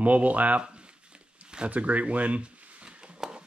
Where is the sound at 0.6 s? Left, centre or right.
Right.